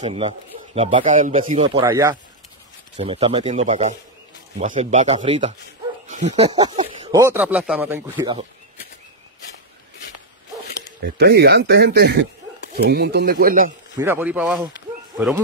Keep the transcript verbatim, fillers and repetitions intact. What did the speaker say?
Nada. Las vacas del vecino de por allá se me están metiendo para acá. Voy a hacer vaca frita. Otra plasta más, ten cuidado. Esto es gigante, gente. Son un montón de cuerdas. Mira por ahí para abajo. Pero